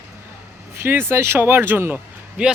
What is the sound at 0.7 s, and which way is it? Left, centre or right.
Speech, right.